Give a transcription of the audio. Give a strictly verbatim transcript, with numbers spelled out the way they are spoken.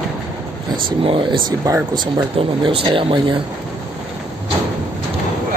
Esse, esse barco São Bartolomeu sai amanhã.